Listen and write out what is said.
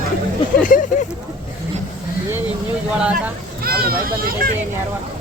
એ news વાળા હતા. આપણી ભાઈબંધી થઈ ગઈ એની હારવા.